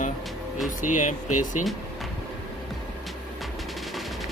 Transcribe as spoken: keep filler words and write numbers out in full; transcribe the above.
You see I am pressing.